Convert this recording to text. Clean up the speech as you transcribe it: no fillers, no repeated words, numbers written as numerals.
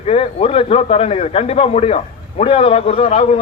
1 லட்சம் ரூபாய் தரேன். கண்டிப்பா முடியும். முடியாத வாக்குறுதி ராகுல்.